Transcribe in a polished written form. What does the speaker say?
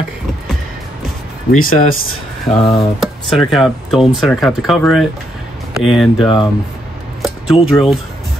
Recessed, center cap, dome center cap to cover it, and dual drilled.